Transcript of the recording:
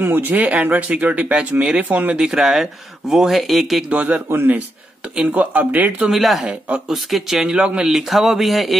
मुझे Android security patch मेरे phone में दिख रहा है वो है 1/1/2019। तो इनको अपडेट तो मिला है और उसके चेंज लॉग में लिखा हुआ भी है।